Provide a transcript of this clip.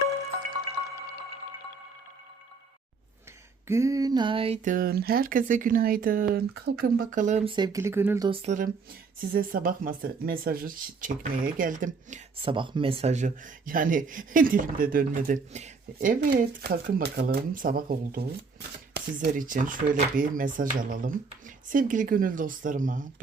Günaydın. Herkese günaydın. Kalkın bakalım sevgili gönül dostlarım. Size sabah mesajı çekmeye geldim. Sabah mesajı. Yani dilimde dönmedi. Evet, kalkın bakalım. Sabah oldu. Sizler için şöyle bir mesaj alalım. Sevgili gönül dostlarıma.